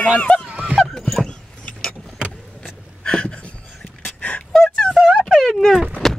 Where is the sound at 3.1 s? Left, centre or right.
Centre.